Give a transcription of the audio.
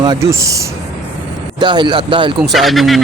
Mga juice. Dahil kung saan yung